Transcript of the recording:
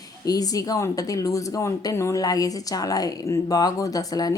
ఈజీగా ఉంటుంది. లూజ్గా ఉంటే నూనె లాగేసి చాలా బాగోదు అసలు అని.